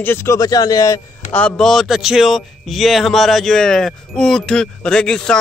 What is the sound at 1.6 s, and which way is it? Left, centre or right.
Speech, centre.